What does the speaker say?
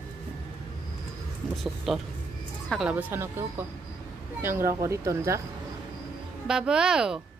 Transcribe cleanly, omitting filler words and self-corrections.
Busuk tor. Sakla bwsano khe uko. Yang rok ori tonjak. Babu.